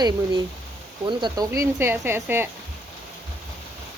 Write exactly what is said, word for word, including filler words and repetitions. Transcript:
ยมื้อนี้ฝนก็ตกลิ้นแซะแซะแซะ